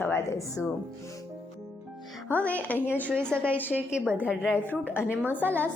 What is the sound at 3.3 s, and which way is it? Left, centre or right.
Speech, right.